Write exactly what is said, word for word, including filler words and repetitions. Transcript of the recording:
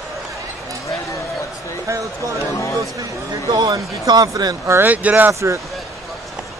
And red is what state? Hey, let's go to move those feet. Get going. Be confident. All right, get after it.